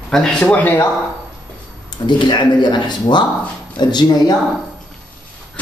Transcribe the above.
غنحسبوا حنايا ديك العملية غنحسبوها، تجينا هي.